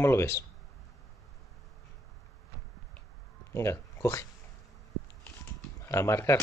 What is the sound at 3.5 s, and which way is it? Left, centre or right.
Speech, left.